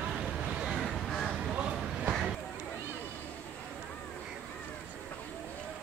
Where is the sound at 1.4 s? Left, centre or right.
Centre.